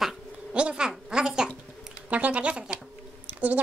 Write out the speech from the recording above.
Так, видим сразу, у нас здесь лед. Прям хрен пробьешь этот лед. И видим.